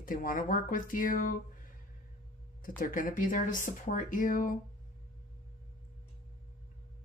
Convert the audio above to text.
They want to work with you, that they're going to be there to support you.